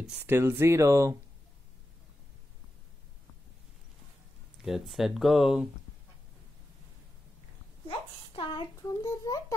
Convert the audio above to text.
It's still 0. Get set, go. Let's start from the red.